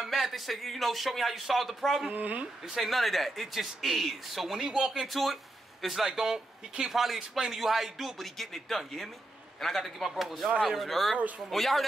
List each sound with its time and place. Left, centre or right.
0.0 s speech: centre
2.0 s speech: right
2.6 s speech: centre
2.9 s speech: centre
4.6 s speech: right
4.9 s speech: centre
11.1 s speech: right
11.5 s speech: centre